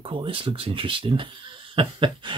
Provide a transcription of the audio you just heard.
Cool, this looks interesting.